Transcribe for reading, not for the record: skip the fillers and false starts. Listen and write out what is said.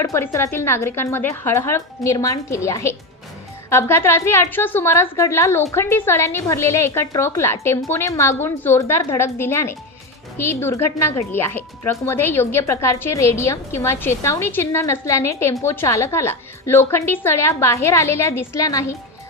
परिसरातील नागरिकांमध्ये हळहळ निर्माण केली आहे. अपघात रात्री 8च्या सुमारास घडला. लोखंडी सळ्यांनी भरलेल्या एका ट्रकला टेम्पोने मागून जोरदार धडक दिल्याने ही दुर्घटना घडली आहे. ट्रकमध्ये योग्य प्रकारचे रेडियम किंवा चेतावणी चिन्ह नसल्याने टेम्पो चालकाला लोखंडी सळ्या बाहेर आलेल्या दिसल्या नाही.